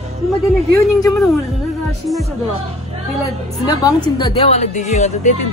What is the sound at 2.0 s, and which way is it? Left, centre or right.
Speech, centre.